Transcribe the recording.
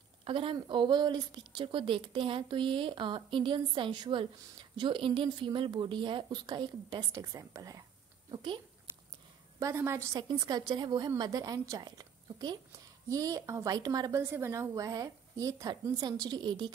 अगर हम ओवरऑल इस पिक्चर को देखते हैं तो ये इंडियन सेंशुअल जो Indian female body है उसका एक बेस्ट एग्जाम्पल है। ओके, बाद हमारा जो सेकंड स्कल्पचर है वो है mother and child. Okay, ये वाइट मार्बल से बना हुआ है। ये 13th century AD।